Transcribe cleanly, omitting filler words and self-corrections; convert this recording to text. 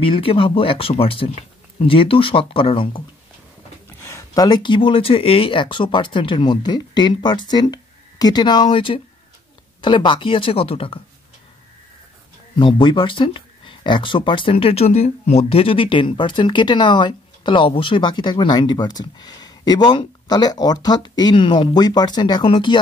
বিলকে ভাববো 100%, যেহেতু শতকরার অঙ্ক। তাহলে কি বলেছে, এই 100%-এর মধ্যে 10% কেটে নেওয়া হয়েছে, তাহলে বাকি আছে কত টাকা? 90%। 100%-এর মধ্যে যদি 10% কেটে নেওয়া হয় তাহলে অবশ্যই বাকি থাকবে 90%। এবং তাহলে অর্থাৎ এই 90% এখনও কি